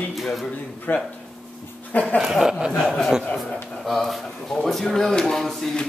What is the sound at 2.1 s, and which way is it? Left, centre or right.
Speech, centre.